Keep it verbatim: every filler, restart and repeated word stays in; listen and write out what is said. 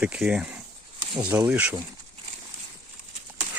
Таки залишу.